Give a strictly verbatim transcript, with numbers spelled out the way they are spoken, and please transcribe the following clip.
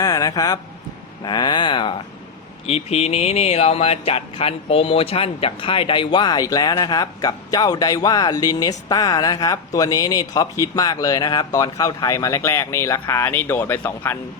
นะครับ นะ EP นี้นี่เรามาจัดคันโปรโมชั่นจากค่ายไดว่าอีกแล้วนะครับ กับเจ้าไดว่าลินิสต้านะครับ ตัวนี้นี่ท็อปฮิตมากเลยนะครับ ตอนเข้าไทยมาแรก ๆ นี่ราคานี่โดดไป สองพัน